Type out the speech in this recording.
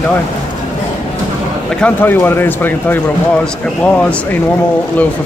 Now, I can't tell you what it is, but I can tell you what it was. It was a normal loaf of